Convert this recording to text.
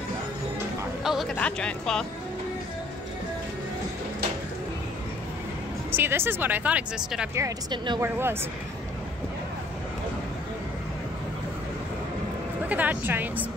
Oh, look at that giant claw. See, this is what I thought existed up here. I just didn't know where it was. Look at that giant.